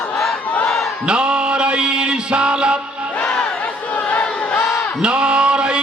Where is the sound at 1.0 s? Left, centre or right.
Right.